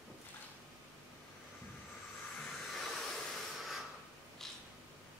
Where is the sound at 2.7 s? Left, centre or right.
Centre.